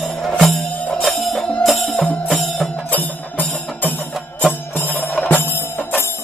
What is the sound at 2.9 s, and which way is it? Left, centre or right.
Music, left.